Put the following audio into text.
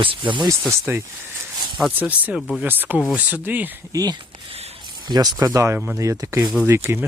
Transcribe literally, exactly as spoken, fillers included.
Плямистостей. А це все обов'язково сюди, і я складаю, у мене є такий великий мішок.